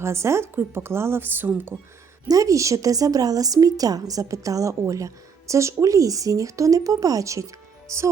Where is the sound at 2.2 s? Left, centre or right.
Right.